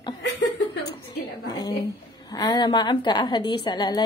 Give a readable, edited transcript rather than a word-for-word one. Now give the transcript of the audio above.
مشكلة بعدين. أنا ما عم كأحد يسأل.